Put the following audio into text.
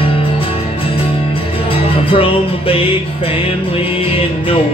I'm from a big family and no